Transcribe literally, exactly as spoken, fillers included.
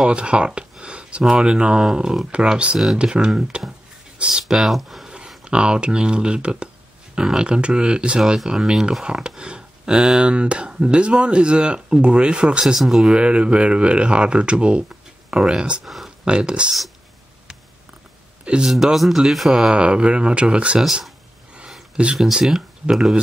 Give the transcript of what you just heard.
Call it heart. Somehow, you know, perhaps a different spell out in English, but in my country it's like a meaning of heart. And this one is a great for accessing very, very, very hard reachable areas like this. It doesn't leave uh, very much of access, as you can see, barely.